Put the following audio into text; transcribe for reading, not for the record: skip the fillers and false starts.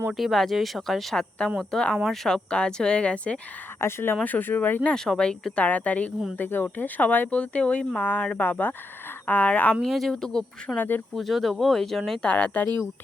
মোটামুটি বাজে ওই সকাল 7টা মতো। আমার সব কাজ হয়ে গেছে। আসলে আমার শ্বশুরবাড়ি না সবাই একটু তাড়াতাড়ি ঘুম থেকে ওঠে, সবাই বলতে ওই মা আর বাবা। আর আমিও যেহেতু গোপুসোনাদের পুজো দেবো ওই জন্যই তাড়াতাড়ি উঠে।